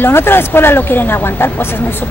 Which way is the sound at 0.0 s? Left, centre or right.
Left.